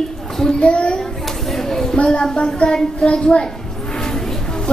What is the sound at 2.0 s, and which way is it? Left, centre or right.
A child's voice, left.